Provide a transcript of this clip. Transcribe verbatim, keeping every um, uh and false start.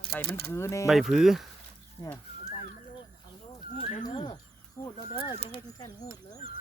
ใบมันผือแน่ ใบผือ เนี่ย ใบมันโลดเอาโลดหูดเด้อหูดเด้อจะให้ฉันหูดเลย